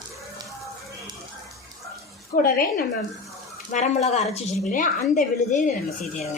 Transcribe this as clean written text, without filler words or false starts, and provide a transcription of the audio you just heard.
கூடவே நம்ம வரமிளகா அரைச்சி வச்சுருக்கோம் இல்லையா, அந்த விழுது நம்ம சேர்த்திடுங்க.